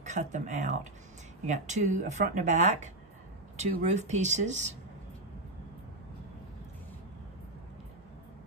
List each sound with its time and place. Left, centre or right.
0.0 s speech: right